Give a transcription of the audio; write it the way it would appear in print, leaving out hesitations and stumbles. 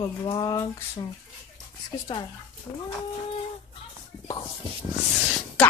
A vlog, so let's get started.